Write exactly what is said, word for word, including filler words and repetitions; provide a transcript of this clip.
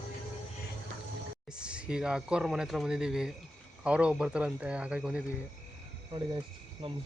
ಈಗ ಅಕ್ಕೋರ ಮನೆ ಹತ್ರ ಬಂದಿದ್ದೀವಿ. ಅವರು ಬರ್ತಾರಂತೆ, ಹಾಗಾಗಿ ಬಂದಿದ್ದೀವಿ. ನೋಡಿ ಗೈಸ್, ನಮ್ಮ.